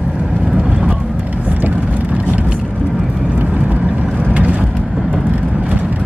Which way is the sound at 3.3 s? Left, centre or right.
Right.